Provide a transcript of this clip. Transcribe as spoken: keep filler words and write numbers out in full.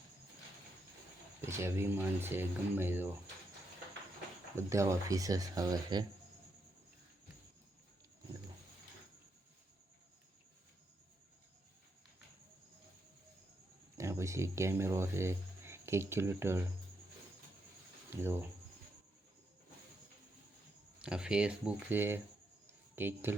પછી આ વિમાન છે, ગમે તો બધા આવા ફીચર્સ આવે છે. ત્યાં પછી કેમેરો છે, કેલ્ક્યુલેટર, જો આ ફેસબુક છે, કેલ્ક્યુલેટર.